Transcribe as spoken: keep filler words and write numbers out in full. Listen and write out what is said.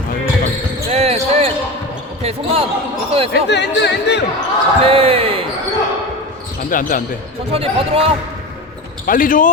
셋, 셋. 오케이, 손만. 됐어, 됐어. End, end, end. 오케이. 안돼, 안돼, 안돼. 천천히 받으러 와. 빨리 줘.